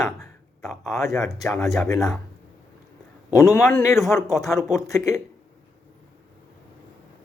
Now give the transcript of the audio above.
তা আজ আর জানা যাবে না। অনুমান নির্ভর কথার উপর থেকে।